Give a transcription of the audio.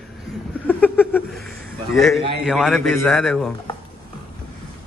ये हमारे पिज्जा है देखो।